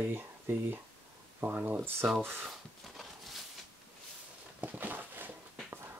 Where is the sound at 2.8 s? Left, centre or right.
Centre.